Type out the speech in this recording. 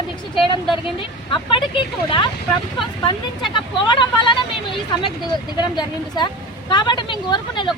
దీక్ష చేయడం జరిగింది. అప్పటికీ కూడా ప్రభుత్వం స్పందించకపోవడం వలన మేము ఈ సమ్మెకు దిగడం జరిగింది సార్. కాబట్టి మేము కోరుకునేది.